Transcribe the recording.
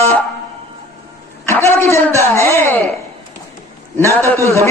अकल की जनता है, ना तो तू जमीन।